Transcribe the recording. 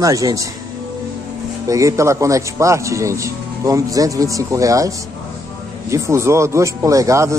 Na gente, peguei pela Connect Part, gente, por R$ 225. Difusor 2 polegadas.